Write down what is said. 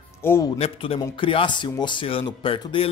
Ou o Neptunemon criasse um oceano perto dele.